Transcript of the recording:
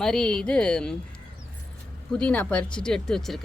மாதிரி இது புதினா பறிச்சுட்டு எடுத்து வச்சுருக்கேன்.